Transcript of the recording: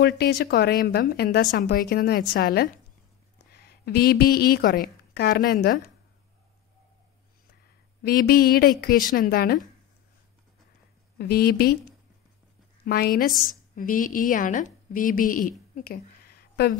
Voltage കുറയുമ്പം എന്താ സംഭവിക്കുന്നതെന്ന് വെച്ചാൽ VBE കുറയും. കാരണം എന്താ? VBEയുടെ ഇക്വേഷൻ എന്താണ്? VB minus VE ആണ് VBE. Okay, അപ്പോൾ.